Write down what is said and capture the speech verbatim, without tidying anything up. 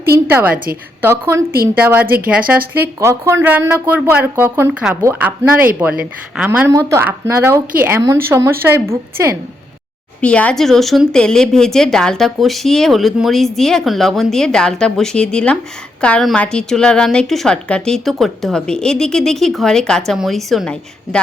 তিনটা বাজে। তখন তিনটা বাজে গ্যাস আসলে কখন রান্না করব আর কখন খাবো আপনারাই বলেন। আমার মতো আপনারাও কি এমন সমস্যায় ভুগছেন? পেঁয়াজ রসুন তেলে ভেজে ডালটা কষিয়ে হলুদ মরিচ দিয়ে এখন লবণ দিয়ে ডালটা বসিয়ে দিলাম, কারণ মাটির চুলার রান্না একটু শর্টকাটেই তো করতে হবে। এদিকে দেখি ঘরে কাঁচা মরিচও নাই।